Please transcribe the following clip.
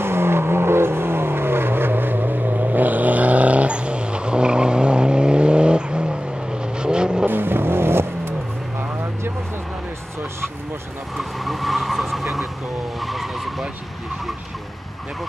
A gdzie można znaleźć coś, może na Facebooku, czy coś, kiedy to można zobaczyć gdzieś jeszcze? Ja po